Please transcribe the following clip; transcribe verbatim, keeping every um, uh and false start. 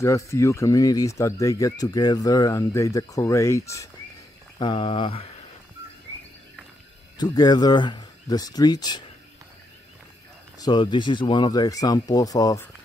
There are a few communities that they get together and they decorate uh, together the street. So this is one of the examples of.